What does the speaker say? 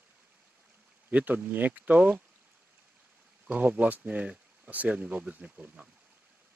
Je to niekto, koho vlastne asi ani vôbec nepoznám.